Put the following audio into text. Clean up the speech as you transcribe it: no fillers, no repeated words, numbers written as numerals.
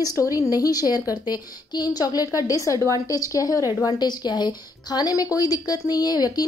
Story नहीं share करते कि इन चॉकलेट का डिसएडवांटेज क्या है और एडवांटेज क्या है। खाने में कोई दिक्कत नहीं है, यकीन।